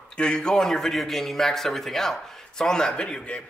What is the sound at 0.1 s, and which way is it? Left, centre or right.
Speech, centre.